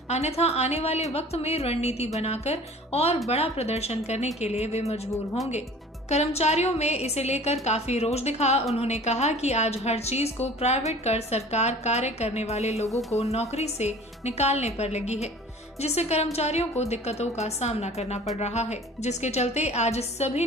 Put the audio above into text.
अन्यथा आने वाले वक्त में रणनीति बनाकर और बड़ा प्रदर्शन करने के लिए वे मजबूर होंगे। कर्मचारियों में इसे लेकर काफी रोष दिखा। उन्होंने कहा कि आज हर चीज को प्राइवेट कर सरकार कार्य करने वाले लोगों को नौकरी से निकालने पर लगी है, जिससे कर्मचारियों को दिक्कतों का सामना करना पड़ रहा है, जिसके चलते आज सभी।